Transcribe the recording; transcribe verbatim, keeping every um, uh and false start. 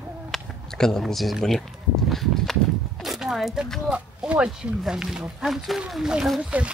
Когда мы здесь были? Да, это было очень давно. А где мы? Потому что